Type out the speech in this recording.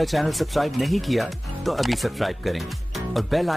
Channel subscribe नहीं किया तो अभी सब्सक्राइब करें और बेल।